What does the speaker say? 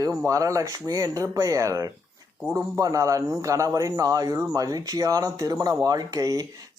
வரலட்சுமி என்று பெயர். குடும்ப நலன், கணவரின் ஆயுள், மகிழ்ச்சியான திருமண வாழ்க்கை.